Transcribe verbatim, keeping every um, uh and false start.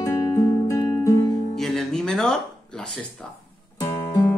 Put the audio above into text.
Y en el mi menor, la sexta.